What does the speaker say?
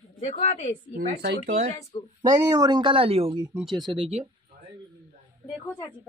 देखो आदेश, ये पैंट सही तो है। इसको। नहीं, वो रिंकल वाली होगी नीचे से देखिए। देखो चाची।